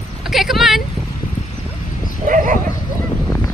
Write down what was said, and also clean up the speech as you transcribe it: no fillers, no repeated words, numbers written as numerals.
Okay, come on.